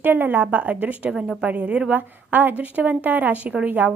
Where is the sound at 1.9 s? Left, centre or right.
Right.